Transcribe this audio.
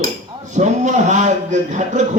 ಸುಮ್ಮ ಘಟ್ರಕ್.